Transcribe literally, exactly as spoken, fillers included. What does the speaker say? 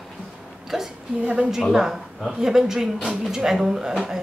Because he haven't drink A lot. lah. Huh? He haven't drink. If he drink, I don't. I, I.